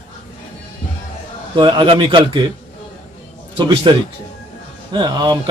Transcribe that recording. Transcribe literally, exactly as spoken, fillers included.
তো আগামীকালকে চব্বিশ তারিখ, হ্যাঁ।